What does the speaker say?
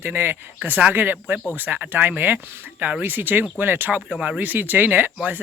နဲ့ကစားခဲ့တဲ့ပွဲပုံစံအတိုင်းပဲဒါ Reece James ကိုကွင်းလယ်ထောက်ပြီးတော့မှ Reece James နဲ့ Moises